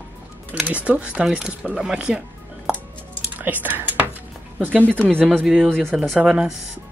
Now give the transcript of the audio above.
¿Listos? ¿Están listos para la magia? Ahí está. Los que han visto mis demás videos ya se las sábanas.